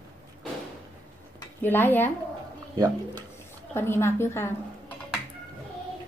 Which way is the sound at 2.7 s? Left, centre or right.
Centre.